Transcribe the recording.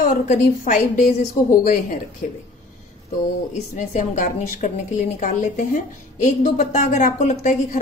और करीब 5 डेज इसको हो गए हैं रखे हुए। तो इसमें से हम गार्निश करने के लिए निकाल लेते हैं। एक दो पत्ता अगर आपको लगता है कि।